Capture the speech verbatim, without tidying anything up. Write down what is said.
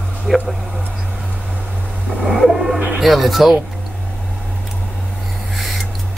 Yep, I Yeah, let's hope.